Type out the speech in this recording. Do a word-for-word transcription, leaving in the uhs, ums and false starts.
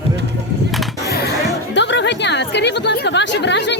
Доброго дня! Скажіть, будь ласка, ваше враження.